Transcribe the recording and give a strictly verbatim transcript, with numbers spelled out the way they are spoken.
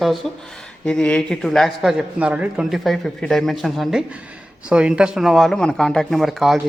House ఇది eighty two ల్యాక్స్గా చెప్తున్నారండి. Twenty five fifty dimensions అండి. సో ఇంట్రెస్ట్ ఉన్న వాళ్ళు మన contact number call.